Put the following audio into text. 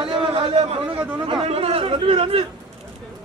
दोनों का, दोनों का। रणवीर, रणवीर।